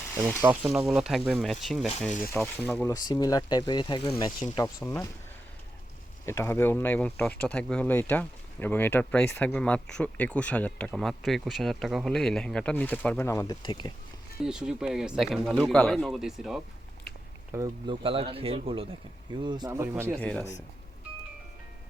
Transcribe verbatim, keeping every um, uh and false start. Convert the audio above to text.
এবং টপস ওড়নাগুলো থাকবে ম্যাচিং। দেখেন এই যে টপস ওড়নাগুলো সিমিলার টাইপেরই থাকবে, ম্যাচিং টপস ওড়না। এটা হবে ওড়না এবং টপসটা থাকবে হলো এটা। এবং এটার প্রাইস থাকবে মাত্র একুশ হাজার টাকা। মাত্র একুশ হাজার টাকা হলে এই লেহেঙ্গাটা নিতে পারবেন আমাদের থেকে। সুযোগ পেয়ে গেছে। দেখেন ব্লু কালার, নগদ এসির অফ। তবে ব্লু কালার ঘেরগুলো দেখেন, হিউজ পরিমাণ ঘের আছে।